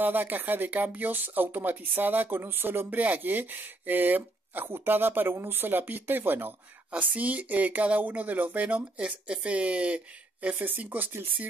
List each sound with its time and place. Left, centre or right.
0.0 s speech: right